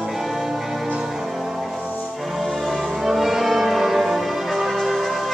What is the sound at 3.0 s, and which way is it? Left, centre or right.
Music, centre.